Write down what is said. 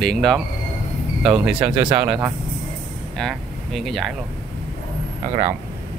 Điện đóm, tường thì sơn sơ sơ lại thôi. Nguyên cái giải luôn, rất rộng.